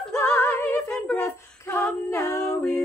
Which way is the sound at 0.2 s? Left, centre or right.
Left.